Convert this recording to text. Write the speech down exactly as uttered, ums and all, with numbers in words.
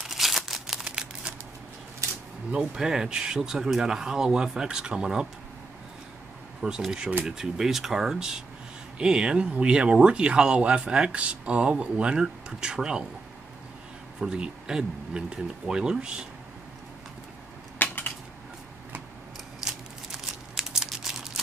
No patch. Looks like we got a Holo F X coming up. First, let me show you the two base cards. And we have a rookie Holo F X of Leonard Petrell for the Edmonton Oilers.